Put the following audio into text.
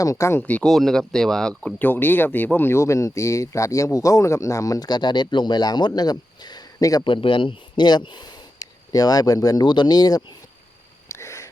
กั้งตีโกนนะครับแต่ว่าโชคดีครับที่ผมอยู่เป็นตีลาดเอียงภูเขานะครับน้ำมันกระจายเด็ดลงไปหลางหมดนะครับ นี่ครับเปื่อนๆนี่ครับ เดี๋ยวให้เปื่อนๆดูต้นนี้นะครับ